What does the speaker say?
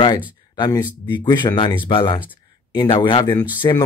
Right, that means the equation now is balanced in that we have the same